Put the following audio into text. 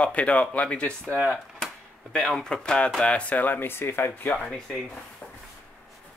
Pop it up. Let me just, a bit unprepared there, so let me see if I've got anything.